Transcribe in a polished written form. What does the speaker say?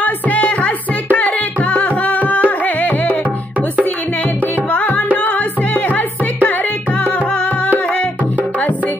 से हंस कर कहा है, उसी ने दीवानों से हंस कर कहा है, हंस।